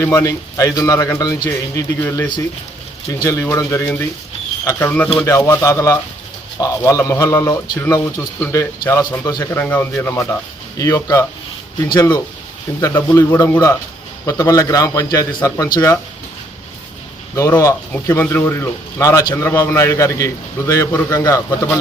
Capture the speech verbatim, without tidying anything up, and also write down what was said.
Morning ఐదున్నర గంటల నుంచి ఇంటింటికి వెళ్ళేసి పింఛన్లు ఇవ్వడం జరిగింది. అక్కడ ఉన్నటువంటి అవ్వాతాతల ఆ, వాళ్ళ మొహళ్ళలో చిరునవ్వు చూస్తుంటే చాలా సంతోషకరంగా ఉంది అన్నమాట. ఈ యొక్క పింఛన్లు ఇంత డబ్బులు ఇవ్వడం కూడా కొత్తపల్లె గ్రామ పంచాయతీ సర్పంచ్గా గౌరవ ముఖ్యమంత్రి వర్యులు నారా చంద్రబాబు నాయుడు గారికి హృదయపూర్వకంగా కొత్తపల్లె.